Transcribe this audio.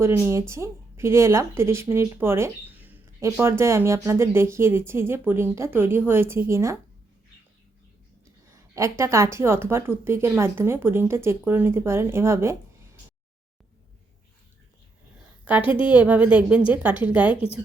করে নিয়েছি। ফিরে এলাম 30 মিনিট পরে। এ পর্যায়ে আমি আপনাদের দেখিয়ে দিচ্ছি যে পুডিংটা তৈরি হয়েছে কি না। একটা কাঠি অথবা টুথপিকের মাধ্যমে পুডিংটা চেক করে নিতে পারেন। এভাবে কাঠি দিয়ে এভাবে দেখবেন যে কাঠির গায়ে কিছু